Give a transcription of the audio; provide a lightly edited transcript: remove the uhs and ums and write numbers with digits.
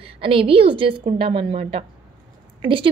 అనేవి యూజ్ చేసుకుంటాం అనమాట.